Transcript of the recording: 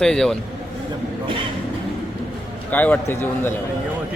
आहे जेवण? काय वाटतंय जेवण झाल्यावर?